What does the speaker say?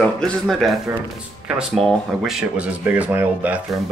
So this is my bathroom. It's kind of small. I wish it was as big as my old bathroom,